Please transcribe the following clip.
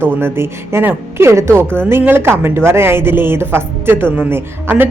തോന്നുന്നത്. ഞാനൊക്കെ എടുത്ത് നോക്കുന്നത്. നിങ്ങൾ കമൻറ്റ് പറയാം ഇതിലേത് ഫസ്റ്റ് തിന്നുന്നേ. എന്നിട്ട്.